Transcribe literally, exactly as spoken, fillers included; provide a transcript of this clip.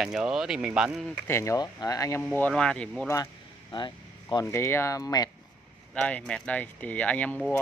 Thẻ nhớ thì mình bán thẻ nhớ. Đấy, anh em mua loa thì mua loa. Đấy. Còn cái mẹt đây, mẹt đây thì anh em mua.